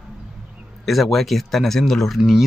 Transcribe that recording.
Esa weá que están haciendo los niñitos.